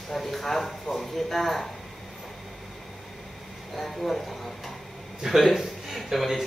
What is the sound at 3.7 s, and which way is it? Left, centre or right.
A man's voice, centre.